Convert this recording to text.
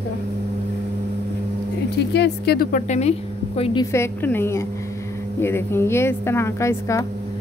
ठीक है। इसके दुपट्टे में कोई डिफेक्ट नहीं है। ये देखें, ये इस तरह का इसका।